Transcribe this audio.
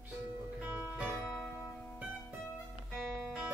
See what can we play.